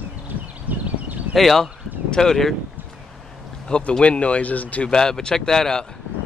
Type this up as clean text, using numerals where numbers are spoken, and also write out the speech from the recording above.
Hey y'all, Toad here. I hope the wind noise isn't too bad, but check that out.